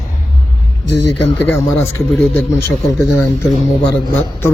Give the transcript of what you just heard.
যে যেখান থেকে আমার আজকে ভিডিও দেখবেন সকলকে জানাই আন্তরিক মোবারকবাদ। তবে।